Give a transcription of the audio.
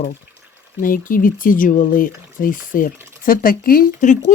На якій відсіджували цей сир. Це такий трикутник.